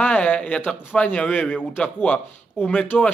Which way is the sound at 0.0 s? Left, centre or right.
Left.